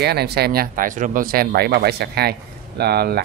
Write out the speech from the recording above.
Ghé anh em xem nha, tại showroom Tongsen 737/2 là Lạc.